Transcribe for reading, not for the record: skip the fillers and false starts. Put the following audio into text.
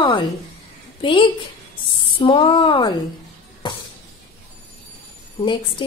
Big, small. Next.